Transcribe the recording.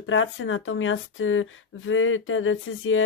Pracy, natomiast wy te decyzje.